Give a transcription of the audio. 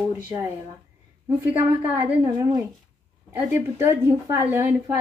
Já ela. Não fica mais calada não, né, mãe? É o tempo todinho falando, falando.